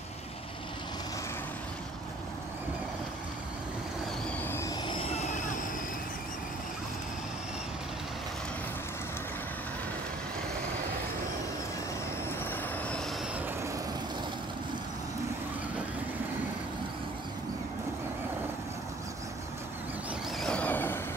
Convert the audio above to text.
(no speech)